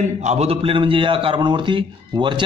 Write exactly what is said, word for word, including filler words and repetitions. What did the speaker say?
Above the plane म्हणजे या कार्बनवरती वरच्या.